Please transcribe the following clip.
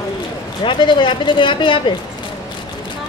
यहाँ पे देखो, यहाँ पे देखो, यहाँ पे, यहाँ पे।